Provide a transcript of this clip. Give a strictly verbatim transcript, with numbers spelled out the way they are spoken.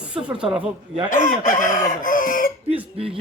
Sıfır tarafı, yani en yakın tarafı pazar. Biz bilgi.